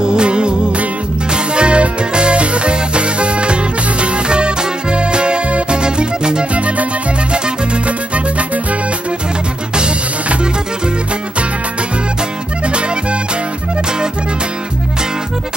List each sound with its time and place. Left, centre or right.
0.0 s music: right
6.5 s music: right